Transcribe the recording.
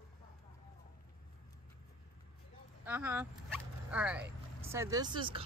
Uh-huh. All right. So this is